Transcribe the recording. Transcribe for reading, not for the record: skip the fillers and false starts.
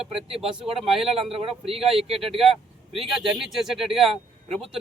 ప్రతి బస్సు కూడా మహిళలందరూ కూడా ఫ్రీగా ఎక్కేటట్టుగా, ఫ్రీగా జర్నీ చేసేటట్టుగా ప్రభుత్వం.